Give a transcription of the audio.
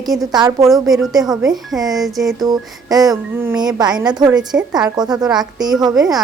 কিন্তু তারপরেও বেরোতে হবে, যেহেতু মেয়ে বায়না ধরেছে, তার কথা তো রাখতেই হবে।